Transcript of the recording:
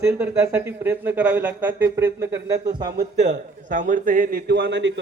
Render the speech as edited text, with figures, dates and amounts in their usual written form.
असेल तर त्यासाठी प्रयत्न करावे लागतात. ते प्रयत्न करण्याचं सामर्थ्य हे नीतिवान आणि.